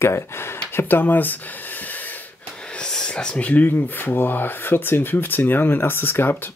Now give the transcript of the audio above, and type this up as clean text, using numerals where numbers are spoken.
Geil. Ich habe damals, lass mich lügen, vor 14, 15 Jahren mein erstes gehabt.